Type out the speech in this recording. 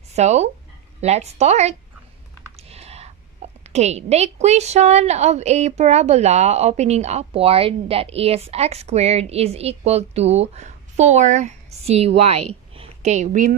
So, let's start. Okay, the equation of a parabola opening upward, that is x squared is equal to 4cy. Okay,